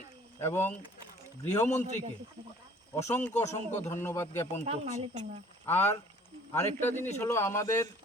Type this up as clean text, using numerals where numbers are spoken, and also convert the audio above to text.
এবং গৃহমন্ত্রীকে অসংখ্য অসংখ্য ধন্যবাদ জ্ঞাপন করছি। আর আরেকটা জিনিস হলো, আমাদের।